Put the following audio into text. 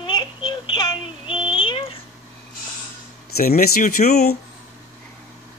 Miss you, Kenzie. Say miss you too.